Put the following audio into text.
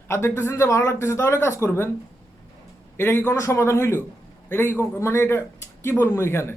আর দেখতেছেন যে ভালো লাগতেছে, তাহলে কাজ করবেন। এটা কি কোনো সমাধান হইল? এটা কি মানে এটা কি বলবো এখানে?